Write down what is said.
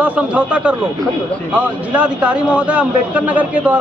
समझौता कर लो। और जिलाधिकारी महोदय अम्बेडकर नगर के द्वारा।